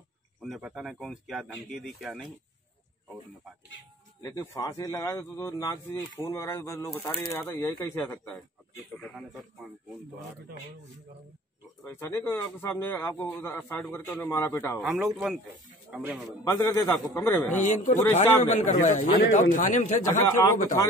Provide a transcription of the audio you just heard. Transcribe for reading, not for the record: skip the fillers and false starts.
उन्हें पता नहीं कौन सी क्या धमकी दी क्या नहीं, और उन्हें फांसी। लेकिन फांसी लगा तो नाक से खून वगैरह लोग बता रहे हैं, यही कैसे आ सकता है? अब ये तो पता नहीं सर, खून तो आ रहा है। ऐसा नहीं कि आपके सामने आपको साइड करके उन्हें मारा पीटा हो? हम लोग तो बंद थे, कमरे में बंद कर दिया था आपको कमरे में? नहीं, इनको तो थाने में बंद करवाया। ये बताओ थाने में थे जहाँ थे वो बताओ।